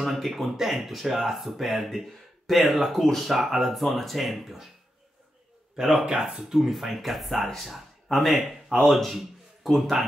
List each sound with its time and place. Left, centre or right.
0.0 s speech: centre
5.8 s speech: centre
6.6 s speech: centre